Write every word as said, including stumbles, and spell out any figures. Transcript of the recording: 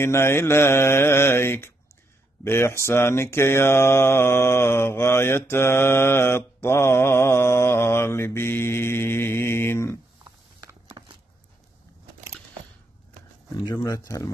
إليك بإحسانك يا غاية الطالبين. من جملة.